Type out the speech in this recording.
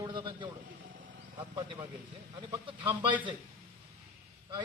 जेवढं जातं तेवढं हात पाठीमागे घ्यायचे आणि फक्त थांबायचंय.